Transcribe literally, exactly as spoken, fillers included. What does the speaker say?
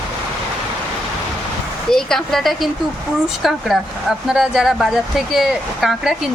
এই কাঁকড়াটা কিন্তু পুরুষ কাঁকড়া। আপনারা যারা বাজার থেকে কাঁকড়া কিনবেন।